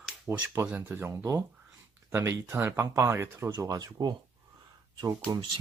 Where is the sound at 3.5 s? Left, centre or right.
Right.